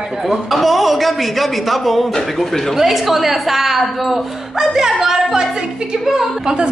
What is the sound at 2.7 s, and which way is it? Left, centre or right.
A woman's voice, centre.